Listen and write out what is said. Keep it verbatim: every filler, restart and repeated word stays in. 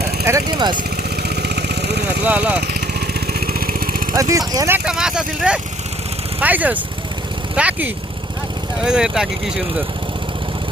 এটা কি মাছ? রুই মাছ। ল ল, এনে একটা মাছ আছিল রে, পাইছস? টাকি, ওই যে টাকি, কি সুন্দর।